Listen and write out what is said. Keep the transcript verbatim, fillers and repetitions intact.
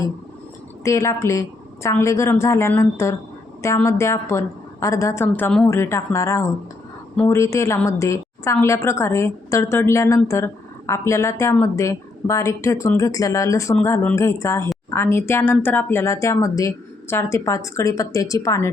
तेल आपले चांगले गरम झाल्यानंतर त्यामध्ये आपण अर्धा चमचा मोहरी टाकणार आहोत. मोहरी तेलामध्ये चांगल्या प्रकारे तडतडल्यानंतर आपल्याला त्यामध्ये बारीक ठेचून घेतलेला लसूण घालून घ्यायचा आहे आणि त्यानंतर आपल्याला त्यामध्ये चार ते पाच कढीपत्त्याची पाने.